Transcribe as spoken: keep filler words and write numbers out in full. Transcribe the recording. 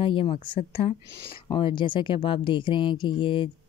ये मकसद था। और जैसा कि अब आप देख रहे हैं कि ये।